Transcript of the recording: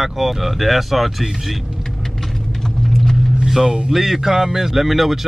Hawk, the SRT Jeep. So leave your comments. Let me know what